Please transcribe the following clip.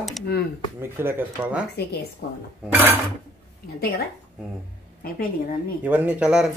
మిక్సీలోకి వేసుకోవాలా? మిక్సీకి వేసుకోవాలి అంతే కదా. అయిపోయింది కదా అన్నీ. ఇవన్నీ చల్లారిన.